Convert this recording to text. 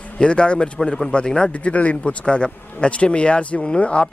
எதுக்காக மெர்ஜ் பண்ணியிருக்கோம்னு பார்த்தீங்கன்னா digital இன்புட்ஸ்க்காக. HDMI ARC ஒன்று,